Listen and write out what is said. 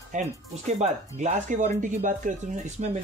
and उसके बाद glass की वारंटी की बात करें तो इसमें मिल